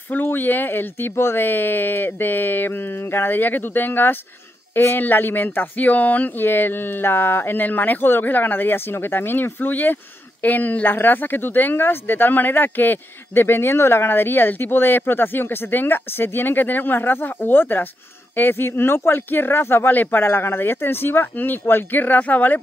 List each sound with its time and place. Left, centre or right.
0.1 s speech: left